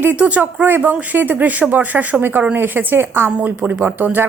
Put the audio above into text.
ঋতুচক্র এবং শীত গ্রীষ্ম বর্ষার সমীকরণে এসেছে আমূল পরিবর্তন, যার